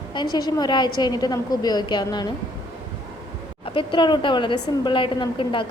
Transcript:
അതിനുശേഷം ഒരാഴ്ച കഴിഞ്ഞിട്ട് നമുക്ക് ഉപയോഗിക്കാവുന്നതാണ്. അപ്പോൾ ഇത്ര കേട്ടോ, വളരെ സിമ്പിളായിട്ട് നമുക്ക് ഉണ്ടാക്കാം.